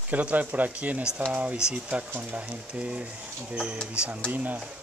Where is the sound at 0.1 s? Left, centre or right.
Right.